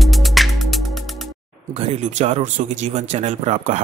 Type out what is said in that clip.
घरेलू उपचार और सुखी जीवन चैनल पर आपका।